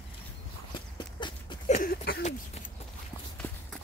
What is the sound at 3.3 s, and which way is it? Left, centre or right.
Clip-clop, centre.